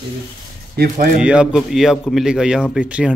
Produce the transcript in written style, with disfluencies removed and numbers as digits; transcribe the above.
ये 500। ये आपको मिलेगा यहाँ पे।